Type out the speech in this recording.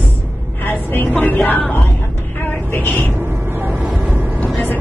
Has been pooed out by a parrotfish. There's a